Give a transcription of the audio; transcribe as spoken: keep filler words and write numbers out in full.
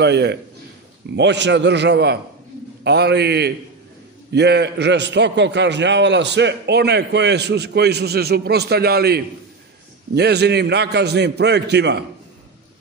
Je moćna država, ali je žestoko kažnjavala sve one koje su, koji su se suprotstavljali njezinim nakaznim projektima.